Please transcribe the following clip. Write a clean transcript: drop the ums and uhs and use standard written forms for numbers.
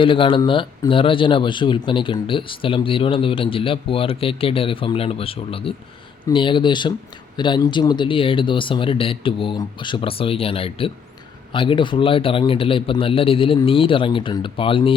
ഇതിൽ കാണുന്ന നിറജന പശു വിൽപ്പനയ്ക്കുണ്ട്. സ്ഥലം തിരുവനന്തപുരം ജില്ല പൂവാർ KK dairy ഫാമിലാണ് പശു ഉള്ളത്. ഇനി ഏകദേശം ഒരു 5 മുതൽ 7 ദിവസം വരെ ഡേറ്റ് പോകും പശു പ്രസവിക്കാനായിട്ട്. അകിട് ഫുള്ളായിട്ട് ഇറങ്ങിയിട്ടില്ല. ഇപ്പം നല്ല രീതിയിൽ നീരിറങ്ങിയിട്ടുണ്ട്. പാൽ.